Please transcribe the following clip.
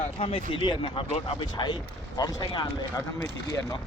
ถ้าไม่ซีเรียสนะครับรถเอาไปใช้พร้อมใช้งานเลยครับถ้าไม่ซีเรียสเนาะ